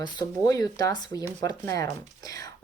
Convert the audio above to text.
Собою та своїм партнером.